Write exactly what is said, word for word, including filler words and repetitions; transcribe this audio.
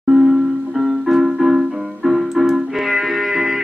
(no speech)